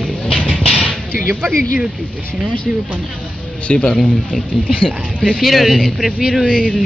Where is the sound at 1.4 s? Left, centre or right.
Centre.